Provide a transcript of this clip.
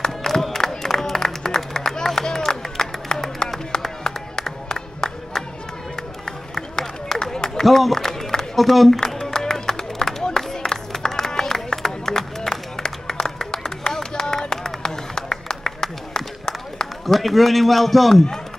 Well done. Come on, well done. 165. Well done. Great running, well done.